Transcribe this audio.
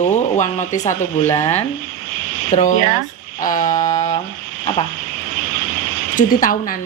Uang notis 1 bulan, terus apa? Cuti tahunan.